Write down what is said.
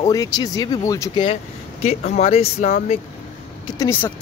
और एक चीज़ ये भी भूल चुके हैं कि हमारे इस्लाम में कितनी सख्ती।